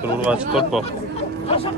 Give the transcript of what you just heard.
Ургаачы торпок.